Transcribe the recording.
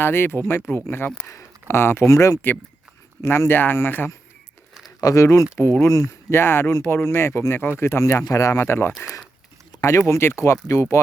ที่ผมไม่ปลูกนะครับ ผมเริ่มเก็บ น้ำยางนะครับ ก็คือรุ่นปู่รุ่นย่ารุ่นพ่อรุ่นแม่ผมเนี่ยก็คือทำยางพารามาตลอด อายุผม7 ขวบอยู่ป.